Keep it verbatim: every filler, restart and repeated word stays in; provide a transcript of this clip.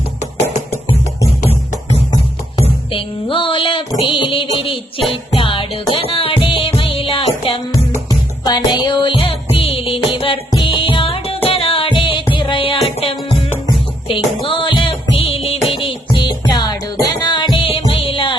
തെങ്ങോല പീലി വിരിച്ചിട്ടാടുക നാടേ മയിലാട്ടം. പനയോല പീലി നിവർത്തിയാടുക നാടേ Thirayattam. തെങ്ങോല പീലി വിരിച്ചിട്ടാടുക നാടേ മയിലാട്ടം.